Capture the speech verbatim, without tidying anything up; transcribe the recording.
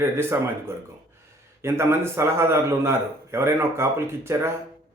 రెడ్డి సామాజిక వర్గం. ఇంతమంది సలహాదారులు ఉన్నారు, ఎవరైనా ఒక కాపులకి ఇచ్చారా?